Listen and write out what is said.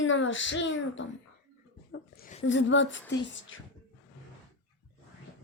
На машину там за 20 тисяч.